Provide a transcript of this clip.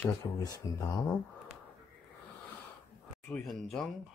시작해 보겠습니다. 수 현장.